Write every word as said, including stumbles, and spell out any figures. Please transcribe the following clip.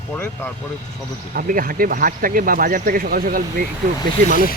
পরে তারপরে সবের দিকে। আপনি কি হাটে হাটটাকে বা বাজারটাকে সকাল সকাল বে- একটু বেশি মানুষ?